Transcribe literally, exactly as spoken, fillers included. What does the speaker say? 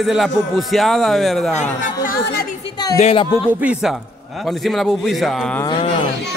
De la pupuseada, ¿verdad? De la pupupisa. Cuando hicimos la pupupisa. Ah.